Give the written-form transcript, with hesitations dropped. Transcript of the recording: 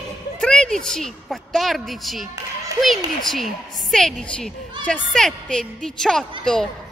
13, 14, 15, 16, 17, 18.